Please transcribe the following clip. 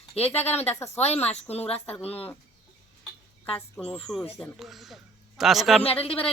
এই জায়গার মধ্যে আজকে 6 মাস কোনো রাস্তার কোনো কাজ কোনো শুরু হয়েছে না। তো আজকে মেডেল দিবার।